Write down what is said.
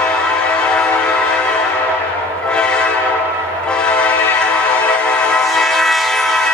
(no speech)